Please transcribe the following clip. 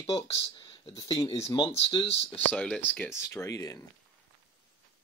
Box. The theme is monsters, so let's get straight in.